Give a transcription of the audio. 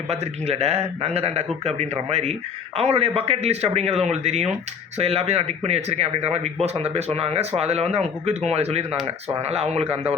பார்த்துருக்கீங்களாடா, நாங்கள் தான்டா குக் அப்படின்ற மாதிரி அவங்களுடைய பக்கெட் லிஸ்ட் அப்படிங்கிறது உங்களுக்கு தெரியும். ஸோ எல்லாத்தையும் நான் டிக் பண்ணி வச்சிருக்கேன் அப்படின்ற மாதிரி பிக் பாஸ் வந்தப்பே சொன்னாங்க. ஸோ அதில் வந்து அவங்க குக் வித் கோமாளி சொல்லியிருந்தாங்க. ஸோ அதனால் அவங்களுக்கு அந்த ஒரு